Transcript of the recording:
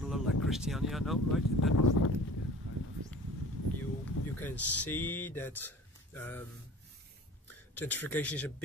Like Christiania now, right, in Denmark. You can see that gentrification is a